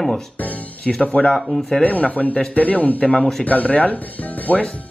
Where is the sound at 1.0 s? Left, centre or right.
Left.